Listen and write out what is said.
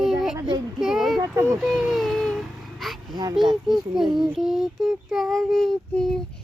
ধান গাছ কি সুন্দর।